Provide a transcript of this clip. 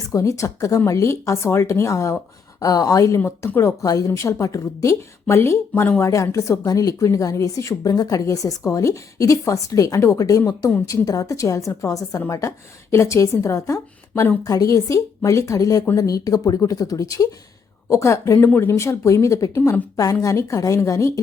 తీసుకొని చక్కగా మళ్ళీ ఆ సాల్ట్ని ఆయిల్ని మొత్తం కూడా ఒక 5 నిమిషాల పాటు రుద్ది మళ్ళీ మనం వాడే అంట్ల సోప్ కానీ లిక్విడ్ కానీ వేసి శుభ్రంగా కడిగేసేసుకోవాలి. ఇది ఫస్ట్ డే, అంటే ఒక డే మొత్తం ఉంచిన తర్వాత చేయాల్సిన ప్రాసెస్ అనమాట. ఇలా చేసిన తర్వాత మనం కడిగేసి మళ్ళీ తడి లేకుండా నీట్గా పొడిగుడ్డతో తుడిచి ఒక 2-3 నిమిషాలు పొయ్యి మీద పెట్టి మనం ప్యాన్ కానీ కడాయిని కానీ.